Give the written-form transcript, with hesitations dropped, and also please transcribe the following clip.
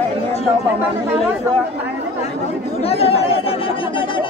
Đâu bảo mình đi lấy chưa?